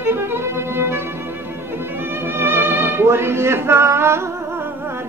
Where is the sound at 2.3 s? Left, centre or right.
Right.